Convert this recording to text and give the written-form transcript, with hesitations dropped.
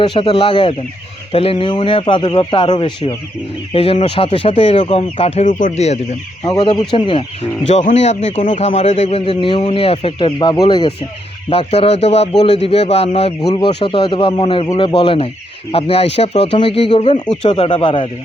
সাথে লাগায় দেন, তাহলে নিউমোনিয়ার প্রাদুর্ভাবটা আরও বেশি হবে। এই জন্য সাথে সাথে এরকম কাঠের উপর দিয়ে দিবেন। আমার কথা বুঝছেন কিনা? যখনই আপনি কোনো খামারে দেখবেন যে নিউমোনিয়া এফেক্টেড বা বলে গেছে, ডাক্তার হয়তো বা বলে দিবে বা নয় ভুলবশত হয়তো বা মনের ভুলে বলে নাই, আপনি আইসা প্রথমে কী করবেন, উচ্চতাটা বাড়ায় দেবেন।